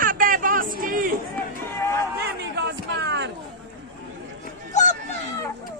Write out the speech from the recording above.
Be, baszki! Hát nem igaz már!